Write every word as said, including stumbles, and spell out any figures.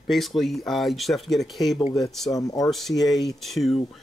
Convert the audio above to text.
Basically, uh, you just have to get a cable that's um, R C A to